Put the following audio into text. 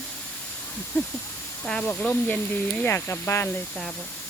ตาบอกร่มเย็นดีไม่อยากกลับบ้านเลยตาบอก